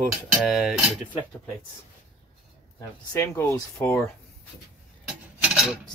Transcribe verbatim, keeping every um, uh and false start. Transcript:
Put uh, your deflector plates. Now the same goes for